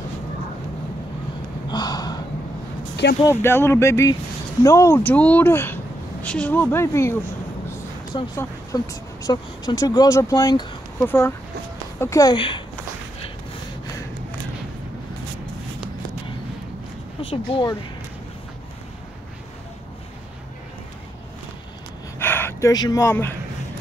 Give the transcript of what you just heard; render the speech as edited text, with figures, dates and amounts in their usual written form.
Can't pull up that little baby. No, dude. She's a little baby. Some two girls are playing with her. Okay. I'm so bored. There's your mom.